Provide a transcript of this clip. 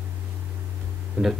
Bentuk.